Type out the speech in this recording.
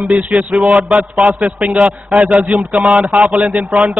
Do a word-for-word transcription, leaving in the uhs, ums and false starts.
Ambitious Reward, but Fastest Finger has assumed command, half a length in front.